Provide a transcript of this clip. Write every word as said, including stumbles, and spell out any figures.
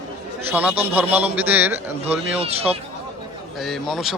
সনাতন ধর্মাবলম্বীদের ধর্মীয় উৎসব এই মনসা।